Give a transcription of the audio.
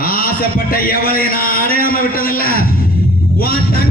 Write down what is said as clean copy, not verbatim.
ஆசைப்பட்ட எவளையும் நான் அடையாம விட்டதில்ல. உன்.